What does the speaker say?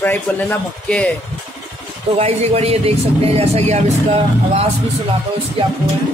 Subscribe कर लेना भक्के। तो गाइस एक बार ये देख सकते हैं, जैसा कि आप इसका आवाज़ भी सुनाता हूँ इसकी आपको।